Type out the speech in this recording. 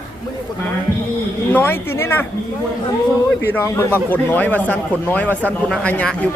มาที่นี่ น้อยทีนี้นะ โอ้ย พี่น้องเบิ่งว่าคนน้อยว่าซั่น คนน้อยว่าซั่น พุ้นนะ อาญะอยู่